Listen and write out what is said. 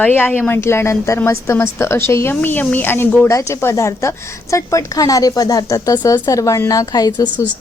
आहे म्हटल्यानंतर मस्त मस्त असे यम्मी यम्मी आणि गोडाचे पदार्थ, चटपट खाणारे पदार्थ, तसंच सर्वांना खायचं सुचतं.